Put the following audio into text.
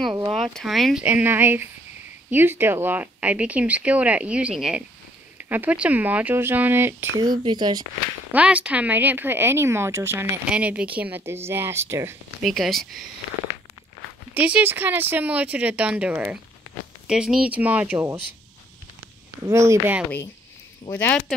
A lot of times, and I've used it a lot. I became skilled at using it. I put some modules on it too because last time I didn't put any modules on it and it became a disaster because this is kind of similar to the Thunderer. This needs modules really badly. Without the